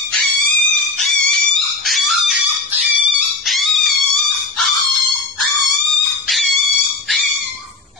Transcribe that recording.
(no speech)